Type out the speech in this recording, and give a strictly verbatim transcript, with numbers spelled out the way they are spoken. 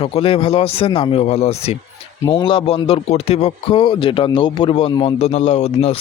সকলেই ভালো আছেন, আমিও ভালো আছি। মোংলা বন্দর কর্তৃপক্ষ, যেটা নৌপরিবহন মন্ত্রণালয় অধীনস্থ।